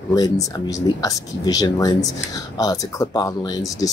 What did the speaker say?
lens. I'm using the UskeyVision lens. It's a clip-on lens.